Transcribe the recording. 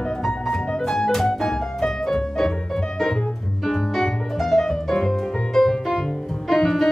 (no speech)